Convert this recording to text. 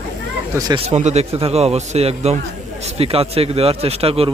তো শেষ পর্যন্ত দেখতে থাকো, অবশ্যই একদম স্পিকার চেক দেওয়ার চেষ্টা করব।